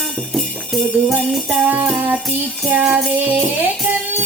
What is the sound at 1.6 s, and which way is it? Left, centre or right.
Music, right.